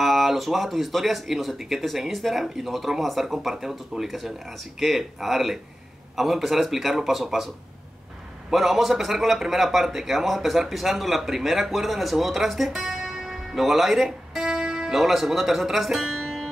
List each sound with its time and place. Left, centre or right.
0.0 s a man's voice: centre